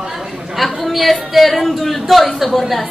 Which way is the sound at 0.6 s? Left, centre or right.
Centre.